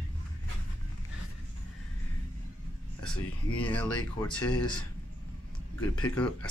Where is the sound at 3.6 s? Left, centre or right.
Centre.